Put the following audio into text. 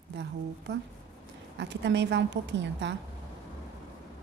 Da roupa. Aqui também vai um pouquinho, tá?